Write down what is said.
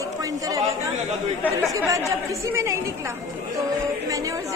1 point का रहता था। फिर उसके बाद जब किसी में नहीं निकला तो मैंने और।